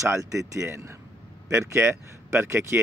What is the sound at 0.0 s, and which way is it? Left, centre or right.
Speech, right.